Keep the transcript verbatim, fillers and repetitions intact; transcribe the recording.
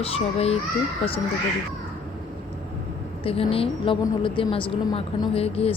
সবাই একটু পছন্দ করি। তো এখানে লবণ হলুদ দিয়ে মাছগুলো মাখানো হয়ে গিয়েছে।